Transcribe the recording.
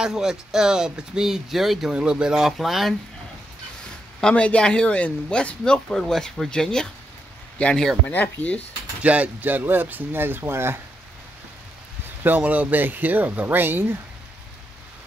What's up? It's me, Jerry, doing a little bit offline. I'm down here in West Milford, West Virginia, down here at my nephew's, Judd Lips, and I just want to film a little bit here of the rain.